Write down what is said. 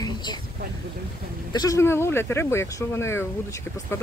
Спать будемо. Та що ж вони ловлять рибу, якщо вони вудочки поскладали?